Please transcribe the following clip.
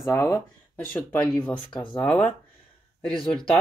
Сказала. Насчет полива сказала. Результат.